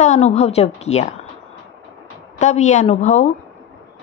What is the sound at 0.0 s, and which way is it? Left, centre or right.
Speech, left.